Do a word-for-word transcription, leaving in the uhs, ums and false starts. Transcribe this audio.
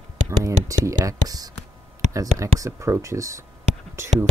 I N T x as x approaches two.